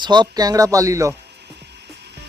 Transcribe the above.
সব ক্যাংড়া পালিল।